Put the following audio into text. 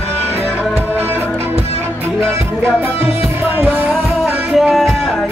Bila ku dapat ku simpan wajah.